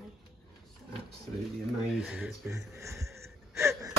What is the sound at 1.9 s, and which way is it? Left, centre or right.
Speech, centre.